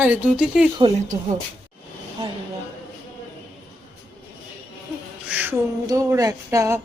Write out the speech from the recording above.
আরে দুদিকেই খোলে তো। আরে বাহ, খুব সুন্দর একটা।